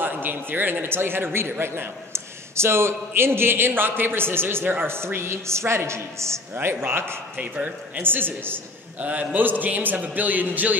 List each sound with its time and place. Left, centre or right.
0.0 s a man's voice: right
6.5 s a woman's voice: right
7.3 s a man's voice: right
9.0 s a man's voice: right